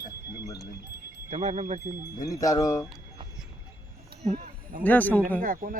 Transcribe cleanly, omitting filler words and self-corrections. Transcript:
Number. તમારો number છે. धनी तारो. द्या सांगू. कोण?